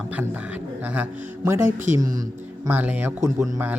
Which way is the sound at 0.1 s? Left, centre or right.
Centre.